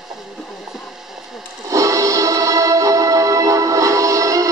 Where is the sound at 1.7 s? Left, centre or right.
Right.